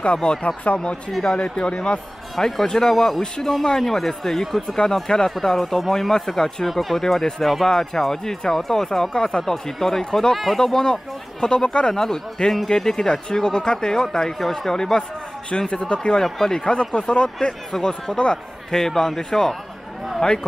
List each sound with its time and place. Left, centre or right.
0.0 s speech: left
2.3 s speech: centre
10.6 s speech: centre
11.9 s speech: centre
16.6 s speech: left
18.8 s speech: centre